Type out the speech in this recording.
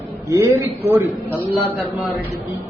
ఏరి కోరి చల్లా ధర్మారెడ్డికి.